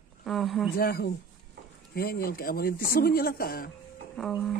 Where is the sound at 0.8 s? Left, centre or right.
Left.